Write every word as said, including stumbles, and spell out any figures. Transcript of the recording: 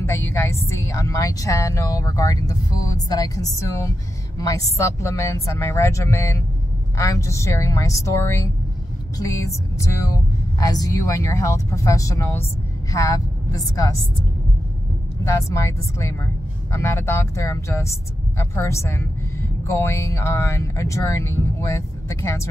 That you guys see on my channel regarding the foods that I consume, my supplements and my regimen. I'm just sharing my story. Please do as you and your health professionals have discussed. That's my disclaimer. I'm not a doctor, I'm just a person going on a journey with the cancer.